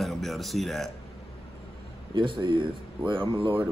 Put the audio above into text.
Not gonna be able to see that. Yes, it is. Wait, I'm gonna lower the.